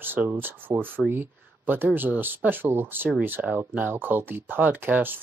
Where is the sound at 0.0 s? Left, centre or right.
Right.